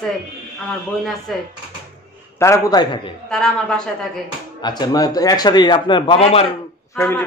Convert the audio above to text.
আমার বোন আছে। তারা কোথায় থাকে? তারা আমার বাসায় থাকে। আচ্ছা, মানে একসাথে আপনার বাবা মার ফ্যামিলি।